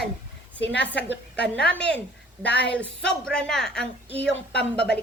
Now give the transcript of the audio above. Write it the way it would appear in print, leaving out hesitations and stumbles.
Sinasagot ka namin dahil sobra na ang iyong pambabalik.